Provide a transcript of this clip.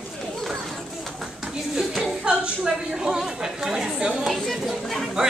You can coach whoever you're holding for. Go ahead.